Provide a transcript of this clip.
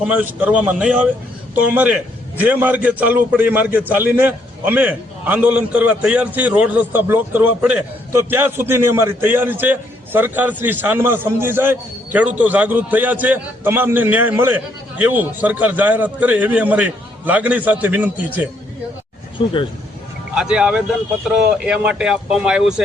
સમાવેશ કરવામાં નહીં આવે તો અમારે જે માર્ગે ચાલવું પડે એ માર્ગે ચાલીને અમે આંદોલન કરવા તૈયાર છીએ. રોડ રસ્તા બ્લોક કરવા પડે તો ત્યાં સુધીની અમારી તૈયારી છે. સરકાર શ્રી શાનમાં સમજી જાય, ખેડૂતો જાગૃત થયા છે, તમામને ન્યાય મળે એવું સરકાર જાહેરાત કરે એવી અમારી લાગણી સાથે વિનંતી છે. શું કહે છે? આજે આવેદનપત્ર એ માટે આપવામાં આવ્યું છે.